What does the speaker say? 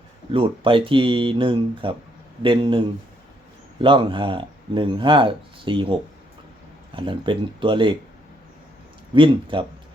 ลูดไปที่1ครับ เด่น1ล่อง5 1 5 4 6อันนั้นเป็นตัวเลข วินครับ